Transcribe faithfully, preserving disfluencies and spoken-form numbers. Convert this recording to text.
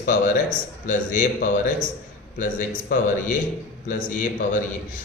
Power x plus a power x plus x power a plus a power a.